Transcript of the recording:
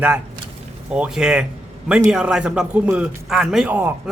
ได้ โอเค ไม่มีอะไรสำหรับคู่มืออ่านไม่ออก